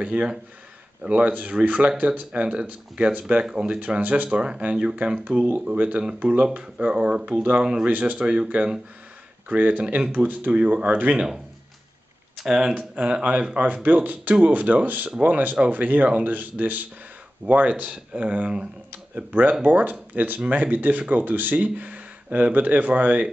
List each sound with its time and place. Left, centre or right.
0.0 s speech: right
3.4 s speech: centre
9.5 s speech: right
12.4 s speech: centre
19.6 s speech: right